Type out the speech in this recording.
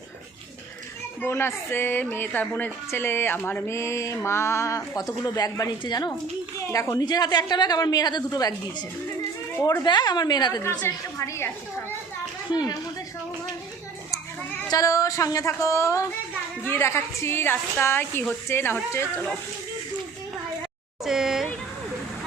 বোন আসছে, মেয়ে, তার বোনের ছেলে, আমার মেয়ে, মা কতগুলো ব্যাগ বানিয়েছে জানো? দেখো, নিজের হাতে একটা ব্যাগ, আমার মেয়ের হাতে দুটো ব্যাগ দিয়েছে। ওর ব্যাগ আমার মেয়ের হাতে দিয়েছে। চলো সঙ্গে থাকো, গিয়ে দেখাচ্ছি রাস্তায় কি হচ্ছে না হচ্ছে। চলো।